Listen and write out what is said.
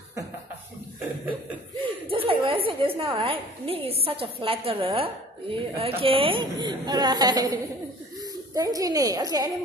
Just like what I said just now, right? Nick is such a flatterer. Okay? Alright. Thank you, Nick. Okay, any